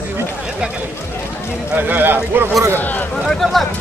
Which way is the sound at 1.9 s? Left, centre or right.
Right.